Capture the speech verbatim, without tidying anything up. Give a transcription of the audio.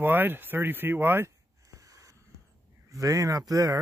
Wide, thirty feet wide. Vein up there.